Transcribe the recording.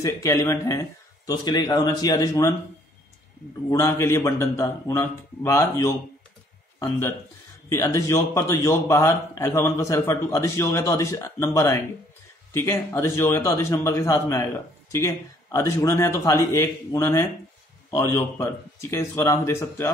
के एलिमेंट हैं तो उसके लिए होना चाहिए अदिश गुणन, गुणा के लिए बंटनता, गुणा बाहर योग अंदर। फिर अदिश योग पर तो योग बाहर, alpha 1 plus alpha 2, अदिश योग है तो अदिश नंबर आएंगे, ठीक है, अदिश योग है तो अदिश नंबर के साथ में आएगा, ठीक है। अदिश गुणन है तो खाली एक गुणन है और योग पर, ठीक है। इसको आराम से देख सकते हो आप।